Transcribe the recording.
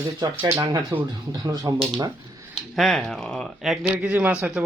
যদি চটকায় ডাঙ্গাতে উঠানো সম্ভব না। হ্যাঁ, 1-1.5 কেজি মাছ হয়তো।